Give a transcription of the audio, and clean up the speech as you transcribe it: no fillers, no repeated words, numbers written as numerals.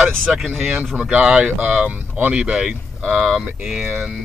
Got it secondhand from a guy on eBay, and